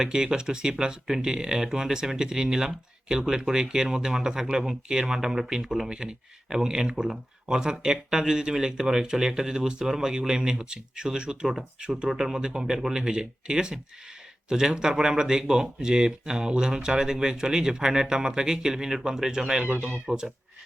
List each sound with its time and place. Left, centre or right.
0.0 s speech: centre